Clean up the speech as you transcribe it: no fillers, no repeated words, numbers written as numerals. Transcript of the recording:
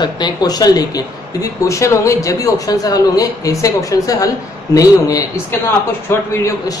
सकते हैं क्वेश्चन लेके, क्योंकि क्वेश्चन होंगे जब भी ऑप्शन से हल होंगे, ऐसे ऑप्शन से हल नहीं होंगे। इसके अंदर आपको शॉर्ट वीडियो।